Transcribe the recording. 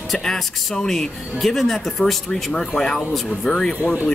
To ask Sony, given that the first three Jamiroquai albums were very horribly